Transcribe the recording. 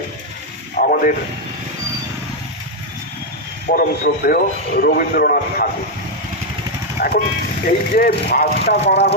আমাদের পরম শ্রদ্ধেয় রবীন্দ্রনাথ ঠাকুর। এখন এই যে ভাগটা করা।